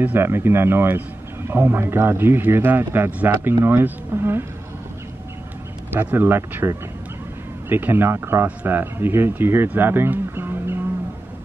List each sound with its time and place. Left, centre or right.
0.0 s a man's voice: right
6.1 s a man's voice: right